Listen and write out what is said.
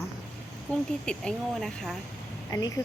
กุ้งที่ติดไอ้โง่นะคะ อันนี้คือ